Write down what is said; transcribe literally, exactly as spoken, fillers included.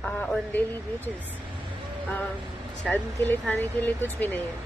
On daily wages. शायद उनके लिए खाने के लिए कुछ भी नहीं है।